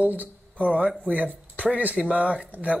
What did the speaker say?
All right, we have previously marked that.